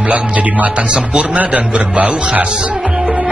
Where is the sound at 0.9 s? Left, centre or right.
Right.